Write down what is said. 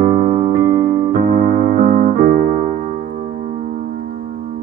(no speech)